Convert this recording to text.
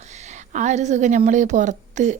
ആ ഒരു സുഖം നമ്മൾ പുറത്ത്.